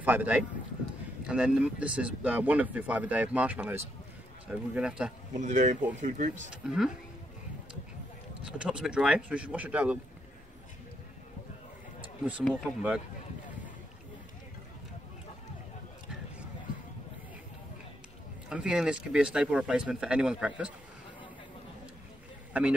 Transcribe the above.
Five a day, and then this is one of the five a day of marshmallows. So we're gonna have to. One of the very important food groups. Mm-hmm. The top's a bit dry, so we should wash it down with some more Kopparberg. I'm feeling this could be a staple replacement for anyone's breakfast. I mean,